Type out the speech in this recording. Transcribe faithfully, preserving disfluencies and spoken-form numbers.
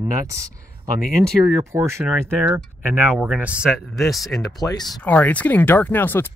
Nuts on the interior portion right there. And now we're gonna set this into place. All right, it's getting dark now, so it's